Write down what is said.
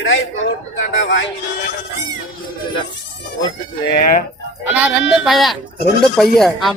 ரெண்டு பையன். ரெண்டு பையன்.